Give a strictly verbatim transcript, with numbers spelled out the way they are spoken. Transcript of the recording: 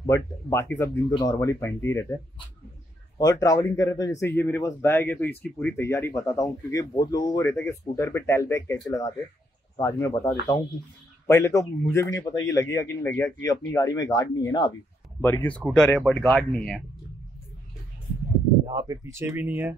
But बाकी सब दिन तो नॉर्मली पहनते ही रहते हैं। और ट्रैवलिंग कर रहे थे, जैसे ये मेरे पास बैग है तो इसकी पूरी तैयारी बताता हूँ, क्योंकि बहुत लोगों को रहता है कि स्कूटर पे टेल बैग कैसे लगाते हैं, तो आज मैं बता देता हूँ। पहले तो मुझे भी नहीं पता ये लगेगा कि नहीं लगेगा, क्योंकि अपनी गाड़ी में गार्ड नहीं है ना, अभी बर्गी स्कूटर है बट गार्ड नहीं है, यहाँ पे पीछे भी नहीं है।